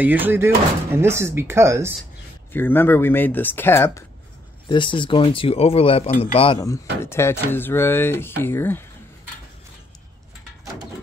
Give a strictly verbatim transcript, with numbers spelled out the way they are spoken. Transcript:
I usually do, and this is because, if you remember, we made this cap. This is going to overlap on the bottom. It attaches right here.